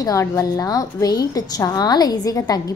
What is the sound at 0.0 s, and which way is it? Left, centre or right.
A woman's voice, left.